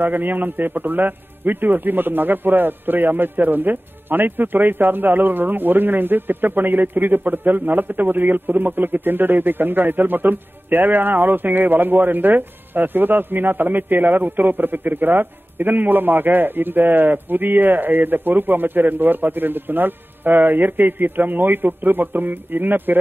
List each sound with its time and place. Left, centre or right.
0.0 s a man's voice: right